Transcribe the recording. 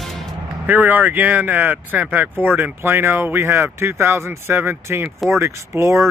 Here we are again at Sampak Ford in Plano. We have 2017 Ford Explorer